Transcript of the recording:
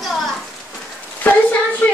奔下去。